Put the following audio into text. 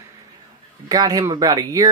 Got him about a year